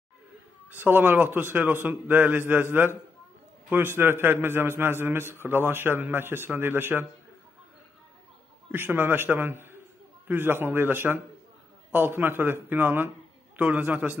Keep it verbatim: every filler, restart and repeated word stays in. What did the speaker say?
Salam, hər vaxtınız xeyir olsun, dəyərli izləyicilər. Bugün sizlərə təqdim edəcəyimiz mənzilimiz Xırdalan şəhərinin mərkəz hissəsində yerləşən üç nömrəli məktəbin düz yaxınlığında yerləşən altı mərtəbəli binanın dördüncü mərtəbəsində.